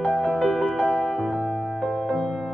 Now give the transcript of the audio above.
(no speech)